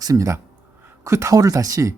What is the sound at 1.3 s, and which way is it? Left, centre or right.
Speech, right.